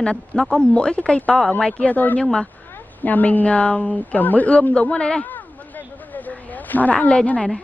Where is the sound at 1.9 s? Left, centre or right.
Left.